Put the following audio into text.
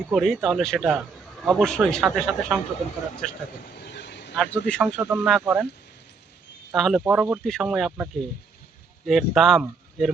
করি তাহলে সেটা অবশ্যই সাথে সাথে সংশোধন করার চেষ্টা করবেন। আর যদি সংশোধন না করেন তাহলে পরবর্তী সময় আপনাকে এর দাম, এর